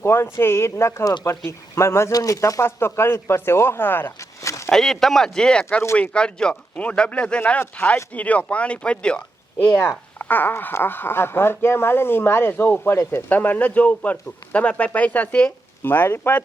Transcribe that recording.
કોણ છે એ જ ન ખબર પડતી. મારે મજૂરની તપાસ તો કરવી જ પડશે ઓ હારા. એ તમારે જે કરવું એ કરજો. હું ડબલે જઈને આવ્યો, થાકી રહ્યો, પાણી પી દ્યો. એ આ ઘર કેમ હાલે ને એ મારે જોવું પડે છે, તમારે ન જોવું પડતું. તમારા પાસે પૈસા છે? મારી પાસે.